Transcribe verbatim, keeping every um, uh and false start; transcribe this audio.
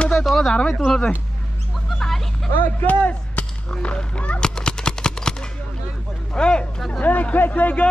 चाहिँ तल झारमै तुलो चाहिँ। Alright, guys. Hey, really quickly, guys.